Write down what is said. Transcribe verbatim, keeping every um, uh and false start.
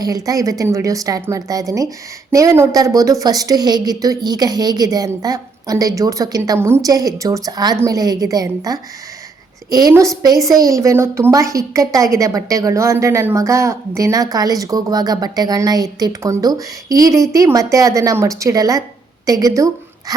ಹೇಳ್ತಾ ಇವತ್ತಿನ video start ಮಾಡ್ತಾ ಇದ್ದೀನಿ. ನೀವೇ ನೋಡ್ತಾ ಇರ್ಬೋದು, ಫಸ್ಟು ಹೇಗಿತ್ತು, ಈಗ ಹೇಗಿದೆ ಅಂತ. ಅಂದರೆ ಜೋಡಿಸೋಕ್ಕಿಂತ ಮುಂಚೆ, ಜೋಡಿಸ್ ಆದಮೇಲೆ ಹೇಗಿದೆ ಅಂತ. ಏನು ಸ್ಪೇಸೇ ಇಲ್ವೇನೋ, ತುಂಬ ಇಕ್ಕಟ್ಟಾಗಿದೆ ಬಟ್ಟೆಗಳು. ಅಂದರೆ ನನ್ನ ಮಗ ದಿನ ಕಾಲೇಜ್ಗೆ ಹೋಗುವಾಗ ಬಟ್ಟೆಗಳನ್ನ ಎತ್ತಿಟ್ಕೊಂಡು ಈ ರೀತಿ ಮತ್ತೆ ಅದನ್ನು ಮಡ್ಚಿಡಲ್ಲ, ತೆಗೆದು.